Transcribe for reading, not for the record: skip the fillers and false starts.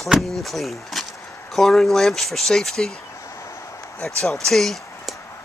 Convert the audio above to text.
Clean, clean. Cornering lamps for safety. XLT.